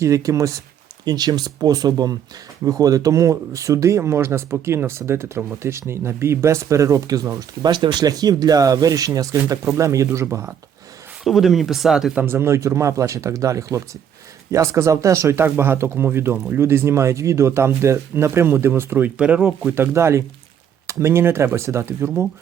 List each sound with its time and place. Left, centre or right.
0.0 s speech: right
1.0 s speech: right
11.2 s speech: centre
12.1 s speech: right
19.1 s speech: centre
19.7 s speech: right